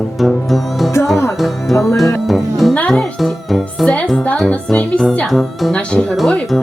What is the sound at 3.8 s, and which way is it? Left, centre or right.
Music, centre.